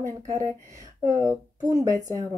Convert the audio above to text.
Care pun bețe în